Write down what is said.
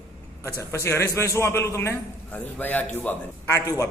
અચ્છા, પછી હરેશભાઈ શું આપેલું તમને? હરીશભાઈ આ ટ્યુબ આપેલું. આ ટ્યુબ.